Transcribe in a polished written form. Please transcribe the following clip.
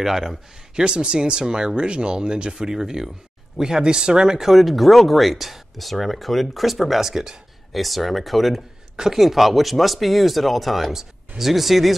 Item. Here's some scenes from my original Ninja Foodi review. We have the ceramic coated grill grate, the ceramic coated crisper basket, a ceramic coated cooking pot, which must be used at all times. As you can see, these